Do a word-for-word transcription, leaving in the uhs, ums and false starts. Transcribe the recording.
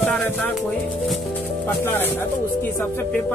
रहता है, कोई पतला रहता है, तो उसके हिसाब से पेपर।